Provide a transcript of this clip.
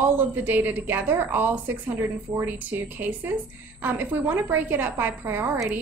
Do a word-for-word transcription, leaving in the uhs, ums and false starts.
All of the data together, all six hundred forty-two cases. Um, if we want to break it up by priority,